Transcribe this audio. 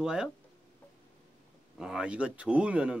좋아요? 아, 이거 좋으면은.